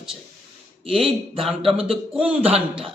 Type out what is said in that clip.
এই ধানটার মধ্যে কোন ধানটা?